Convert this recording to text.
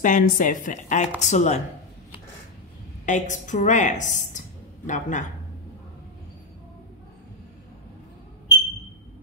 Expensive, excellent. Expressed. Đọc nào.